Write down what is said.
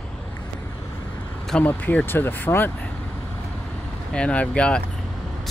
Come up here to the front, and I've got